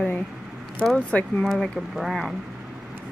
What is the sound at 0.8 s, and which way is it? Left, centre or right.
Speech, centre.